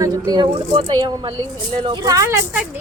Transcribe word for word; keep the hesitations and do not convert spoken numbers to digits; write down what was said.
ఊడిపోతాయేమో మళ్ళీ వెళ్ళే లోపు. రాళ్ళు ఎంత అండి?